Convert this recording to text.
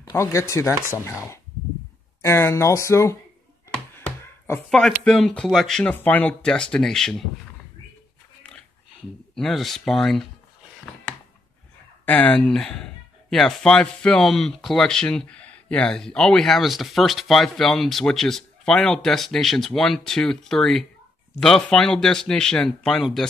I'll get to that somehow. And also, a 5-film collection of Final Destination. And there's a spine. And yeah, 5-film collection. Yeah, all we have is the first 5 films, which is Final Destinations 1, 2, 3, The Final Destination, and Final